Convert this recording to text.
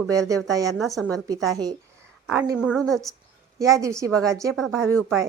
कुबेर देवता यांना समर्पित आहे. आणि म्हणूनच या दिवशी बघा जे प्रभावी उपाय.